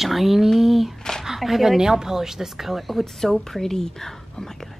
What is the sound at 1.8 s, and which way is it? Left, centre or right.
Speech, centre.